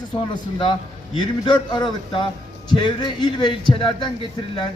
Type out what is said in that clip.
Sonrasında 24 Aralık'ta çevre il ve ilçelerden getirilen.